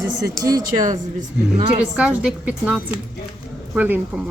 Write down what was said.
10 час, без 15. Через кожних 15 хвилин, по-моєму.